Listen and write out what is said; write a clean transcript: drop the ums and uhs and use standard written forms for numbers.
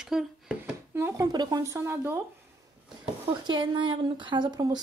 Não comprei o condicionador, porque no caso a promoção.